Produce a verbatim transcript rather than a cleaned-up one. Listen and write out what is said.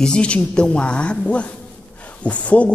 Existe então a água, o fogo.